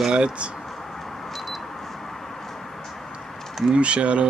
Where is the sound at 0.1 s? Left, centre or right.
Right.